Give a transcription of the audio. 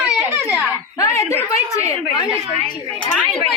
எங்க? எத்தனை போயிடுச்சு? வாங்கி.